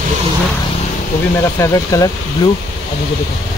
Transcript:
देख लीजिए, वो भी मेरा favourite colour blue. और मुझे देखो।